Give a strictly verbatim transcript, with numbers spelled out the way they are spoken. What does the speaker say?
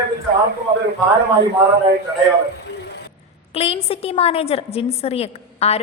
ആർക്കും അതൊരു ഭാരമായി മാറാനായിട്ട് ഇടയാവരുത്. Clean city manager Jins Cyriac.